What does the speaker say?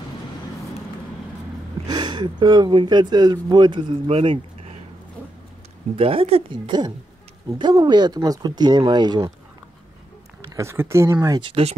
Mâncați-aș botul să-ți mănânc. Da, tati, da. Da, mă, băiatul, mă, cu tine, mă, aici, mă. Cu tine, mă, aici. Dă-și.